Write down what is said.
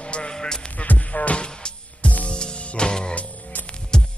That needs to be heard.